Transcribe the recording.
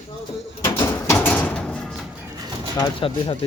তার সাথে সাথে।